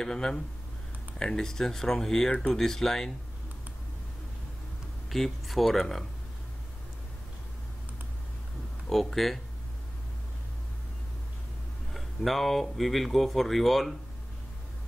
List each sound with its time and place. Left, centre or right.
0.0 s speech: centre
5.1 s speech: centre
8.8 s speech: centre
11.9 s speech: centre